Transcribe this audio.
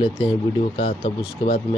लेते हैं वीडियो का। तब उसके बाद में।